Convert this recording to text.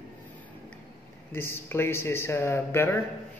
This place is better.